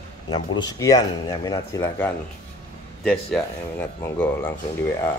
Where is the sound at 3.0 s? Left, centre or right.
Centre.